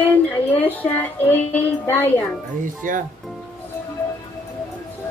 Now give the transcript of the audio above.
Ayesha A. Dayang. Ayesha.